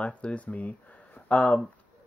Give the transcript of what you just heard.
Life that is me.